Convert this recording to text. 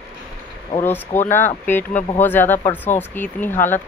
और उसको ना पेट में बहुत ज़्यादा परसों उसकी इतनी हालत।